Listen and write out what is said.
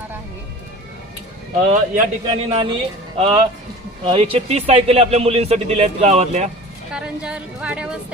या ठिकाणी नानी 130 सायकली आपल्या मुलींसाठी दिल्या आहेत गावातल्या. कारण ज्या वाड्या.